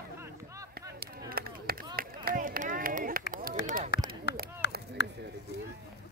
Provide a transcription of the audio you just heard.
I guess they had a game.